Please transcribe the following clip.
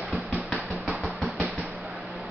(no speech)